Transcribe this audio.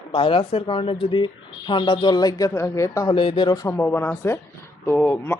ভাইরাসের কারণে যদি ঠান্ডা জল লাগিয়ে থাকে তাহলে এদেরও সম্ভাবনা আছে। তো।